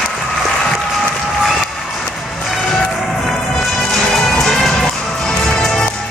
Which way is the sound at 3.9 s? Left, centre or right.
Centre.